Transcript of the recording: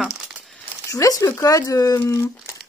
Je vous laisse le code.